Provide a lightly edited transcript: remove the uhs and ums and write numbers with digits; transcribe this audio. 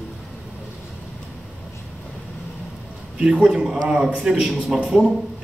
Переходим к следующему смартфону.